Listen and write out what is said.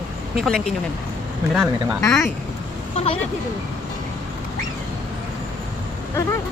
มีคนเล็งกินอยู่หนึ่ง มันไม่ได้เลยในจังหวะ ได้ คนเขายังผิดอยู่ เออได้